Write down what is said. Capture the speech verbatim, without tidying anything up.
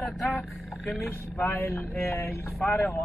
Tag für mich, weil äh, ich fahre.